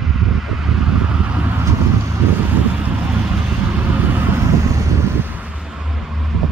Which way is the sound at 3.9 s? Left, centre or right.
Right.